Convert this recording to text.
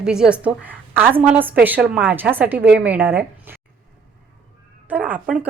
Busy असतो. आज मला स्पेशल माझ्यासाठी वेळ मिळणार आहे. तर आपण.